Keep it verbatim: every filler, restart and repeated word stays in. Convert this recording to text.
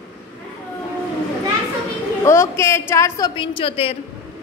Okay, ચારસો પંચોતેર.